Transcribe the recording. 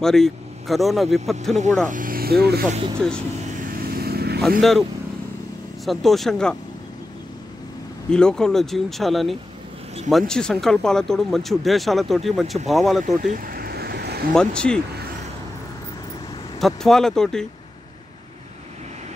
మరి కరోనా విపత్తును కూడా దేవుడు తప్పించేసి అందరూ సంతోషంగా ఈ లోకంలో జీవించాలని మంచి సంకల్పాలతో, మంచి ఉద్దేశాలతోటి, మంచి భావాలతోటి, మంచి తత్వాలతోటి.